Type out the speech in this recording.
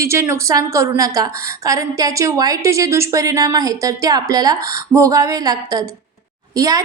नुकसान करू नका, कारण त्याचे वाईट जे दुष्परिणाम आहेत तर ते आपल्याला भोगावे लागतात. या.